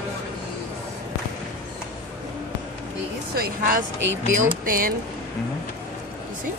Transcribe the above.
These, so it has a built-in, you see?